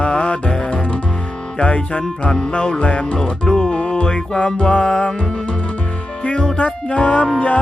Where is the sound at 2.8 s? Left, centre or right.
Left.